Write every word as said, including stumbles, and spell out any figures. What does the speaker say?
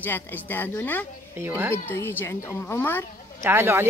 جات أجدادنا. أيوة. اللي بده يجي عند ام عمر تعالوا عليه.